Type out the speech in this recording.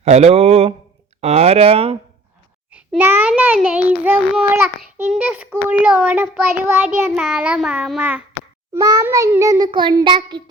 Hello, ആരാ? ഞാനാ നൈസമോള. എന്റെ സ്കൂളിൽ ഓണപ്പരിപാടിയാ നാളെ. മാമ, മാമ എന്നൊന്ന് കൊണ്ടാക്കി.